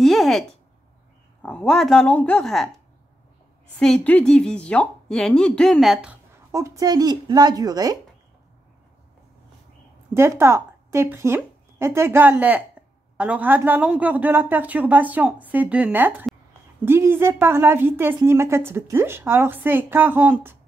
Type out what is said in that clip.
هي هادي، هو هاد la longueur هاد، c'est deux divisions، يعني 2 متر. وبالتالي la durée delta t prime est égale, alors هاد la longueur de la perturbation, c'est 2 mètres divisé par la vitesse اللي ما كتبدلش، alors c'est 40.